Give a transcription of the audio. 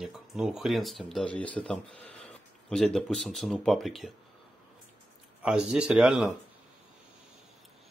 Ну, хрен с ним, даже если там взять, допустим, цену паприки. А здесь реально.